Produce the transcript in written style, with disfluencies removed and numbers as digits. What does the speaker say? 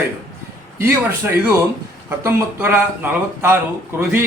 ಇದು ಈ ವರ್ಷ ಇದು 1946 ಕ್ರೋಧಿ.